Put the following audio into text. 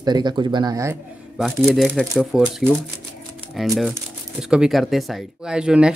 तरह का कुछ बनाया है। बाकी ये देख सकते हो force cube and इसको भी करते हैं साइड। गाइस जो नेक्स्ट।